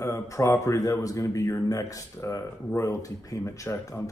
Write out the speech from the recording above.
property that was going to be your next royalty payment check on